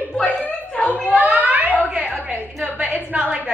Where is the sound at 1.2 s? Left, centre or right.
Right.